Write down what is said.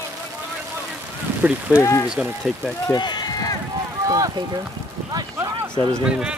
Pretty clear he was going to take that kick. Pedro. Is that his name?